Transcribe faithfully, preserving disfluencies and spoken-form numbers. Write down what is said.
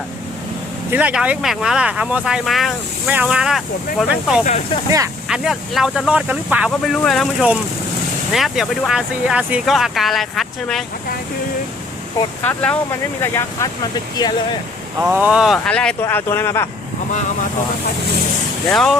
ทีแรกจะเอา X-Max มาละเอามอไซค์มาไม่เอามาละฝนแม่งตก เนี่ย อันเนี้ยเราจะรอดกันหรือเปล่าก็ไม่รู้เลยนะคุณผู้ชมนะครับเดี๋ยวไปดู RC RC ก็อาการอะไรคลัตช์ใช่ไหม อาการคือกดคลัตช์แล้วมันไม่มีระยะคลัตช์มันเป็นเกียร์เลย อ๋ออะไรไอตัวเอาตัวนั้นมาป่ะ เอามาเอามาตัวคลัตช์อยู่นี่ เดี๋ยว